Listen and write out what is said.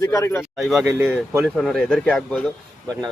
ಅಧಿಕಾರಿಗಳ ಇವಾಗ ಇಲ್ಲಿ ಪೊಲೀಸರವ್ರ ಹೆದರಿಕೆ ಆಗ್ಬೋದು, ಬಟ್.